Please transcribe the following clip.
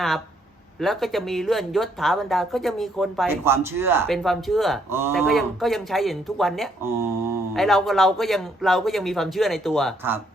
บ แล้วก็จะมีเลื่อนยศถาบรรดาก็จะมีคนไป เป็นความเชื่อ เป็นความเชื่อ อ๋อ แต่ก็ยังใช้อย่างทุกวันเนี้ย อ๋อ ไอเราก็ยังมีความเชื่อในตัว ครับ